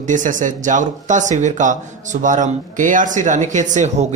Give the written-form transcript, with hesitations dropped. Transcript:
उद्देश्य से जागरूकता शिविर का शुभारंभ KRC Ranikhet से हो गया।